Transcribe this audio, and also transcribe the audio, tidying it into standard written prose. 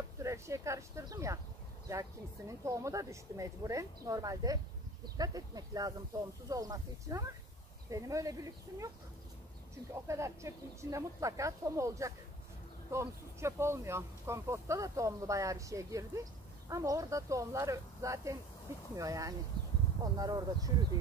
Her şeyi karıştırdım ya. Ya kimsinin tohumu da düştü mecburen. Normalde dikkat etmek lazım tohumsuz olması için ama benim öyle bir lüksüm yok. Çünkü o kadar çöpün içinde mutlaka tohum olacak. Tohumsuz çöp olmuyor. Komposta da tohumlu bayağı bir şey girdi. Ama orada tohumlar zaten bitmiyor yani. Onlar orada çürüdüğü.